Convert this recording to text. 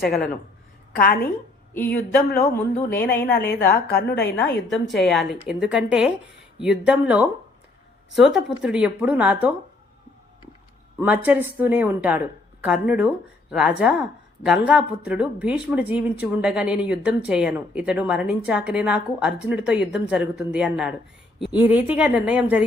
కానీ ఈ యుద్ధంలో ముందు నేనైనా లేదా కర్ణుడైనా యుద్ధం చేయాలి. ఎందుకంటే యుద్ధంలో సూతపుత్రుడు ఎప్పుడూ నాతో మచ్చరిస్తూనే ఉంటాడు. కర్ణుడు, రాజా, గంగాపుత్రుడు భీష్ముడు జీవించి ఉండగా నేను యుద్ధం చేయను. ఇతడు మరణించాకనే నాకు అర్జునుడితో యుద్ధం జరుగుతుంది అన్నాడు. ఈ రీతిగా నిర్ణయం.